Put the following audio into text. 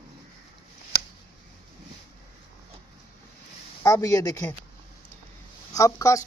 अब ये देखें, अब का।